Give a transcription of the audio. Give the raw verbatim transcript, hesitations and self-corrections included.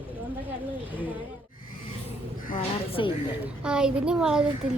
വളർച്ചയില്ല. ആ, ഇതിന് വളരത്തില്ല.